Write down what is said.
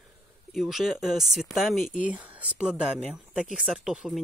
И уже с цветами и с плодами. Таких сортов у меня.